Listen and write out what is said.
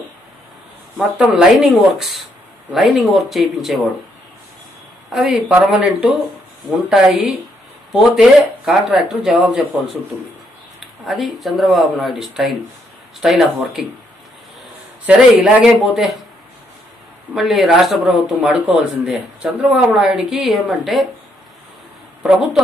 మొత్తం lining work చేయించేవాడు. అవి permanent ఉంటాయి, పోతే కాంట్రాక్టర్ జవాబు చెప్పాల్సి ఉంటుంది. అది Chandrababu Naidu style of working. సరే, ఇలాగే పోతే మళ్ళీ రాష్ట్ర ప్రభుత్వం అడుక్కోవాల్సిందే. చంద్రబాబు నాయుడికి ఏమంటే ప్రభుత్వ